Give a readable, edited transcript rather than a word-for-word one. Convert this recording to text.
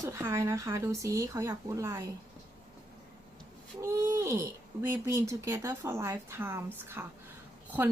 สุดท้ายนะคะ ดูซิเขาอยากพูดอะไร นี่ We've been together for lifetimes ค่ะ คน